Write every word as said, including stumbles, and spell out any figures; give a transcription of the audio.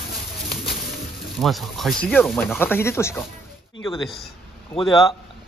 お前さ、買いすぎやろ。お前中田英寿か。ピン局です。ここでは。